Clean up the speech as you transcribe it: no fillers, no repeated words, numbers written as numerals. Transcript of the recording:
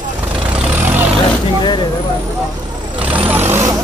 Resting ले रहे थे भाई।